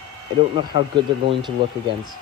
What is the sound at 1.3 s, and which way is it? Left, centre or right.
Speech, centre.